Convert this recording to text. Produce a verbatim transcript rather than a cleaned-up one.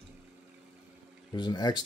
There's an X.